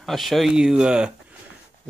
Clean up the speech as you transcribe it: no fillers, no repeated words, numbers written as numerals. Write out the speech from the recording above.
I'll show you.